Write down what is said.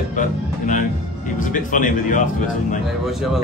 But, you know, he was a bit funny with you afterwards, wasn't he? Yeah, he was, yeah. Well,